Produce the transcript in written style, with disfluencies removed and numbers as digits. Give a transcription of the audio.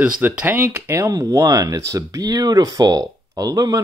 Is the Tank M1. It's a beautiful aluminum.